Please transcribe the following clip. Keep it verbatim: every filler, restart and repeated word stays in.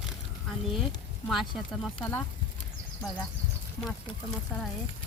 आणि एक माशाचा मसाला. बघा, माशाचा मसाला आहे.